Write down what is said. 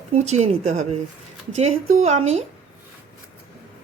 কুচিয়ে নিতে হবে। যেহেতু আমি